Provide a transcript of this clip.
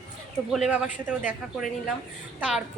তো ভোলে বাবার সাথেও দেখা করে নিলাম। তারপর।